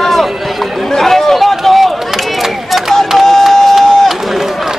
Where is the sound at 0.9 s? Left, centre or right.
Centre.